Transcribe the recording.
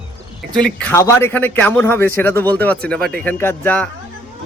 actually খাবার এখানে কেমন হবে সেটা তো বলতে পারছি না, বাট এখানকার যা